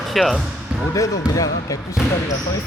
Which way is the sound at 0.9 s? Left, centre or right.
Left.